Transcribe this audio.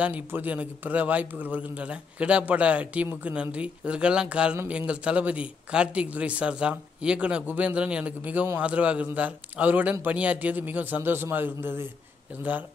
தான் இப்போது எனக்கு பிற வாய்ப்புகள் வருகின்றன. கிடா பட டீமுக்கு நன்றி. இதற்கெல்லாம் காரணம் எங்கள் தளபதி கார்த்திக் துரை சார் தான். இயக்குனர் குபேந்திரன் எனக்கு மிகவும் ஆதரவாக இருந்தார். அவருடன் பணியாற்றியது மிகவும் சந்தோஷமாக இருந்தது என்றார்.